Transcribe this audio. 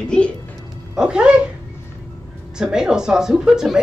Dick. Okay. Tomato sauce. Who put tomato?